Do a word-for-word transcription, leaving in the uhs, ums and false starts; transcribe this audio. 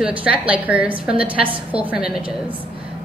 To extract light curves from the test full-frame images.